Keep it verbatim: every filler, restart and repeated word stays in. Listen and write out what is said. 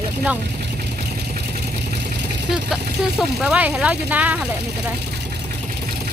แล้วพี่น้อง ซื้อซื้อสุ่มไปไว้ให้เราอยู่หน้าหั่นแหละนี่ก็ได้